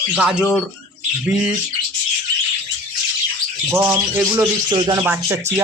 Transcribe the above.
গাজর, বিট, গম এগুলো দিচ্ছে। ওইখানে বাচ্চা চিয়া।